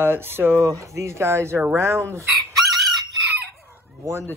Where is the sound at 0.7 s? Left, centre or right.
Right.